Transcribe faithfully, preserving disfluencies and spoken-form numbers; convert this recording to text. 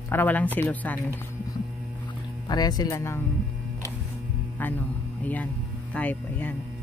Para walang silusan. Pareha sila ng ano, ayan, type, ayan.